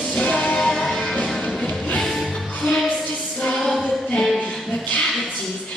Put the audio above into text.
But when a crime's discovered, then Macavity's.